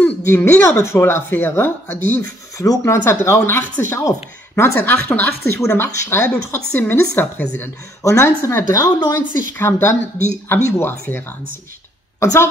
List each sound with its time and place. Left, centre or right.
0.0 s a sound: left
0.6 s speech: left
2.5 s speech: left
5.6 s speech: left
8.0 s speech: left
8.7 s speech: left
9.5 s speech: left
12.2 s a woman's voice: left